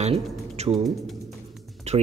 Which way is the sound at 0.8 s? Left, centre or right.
Centre.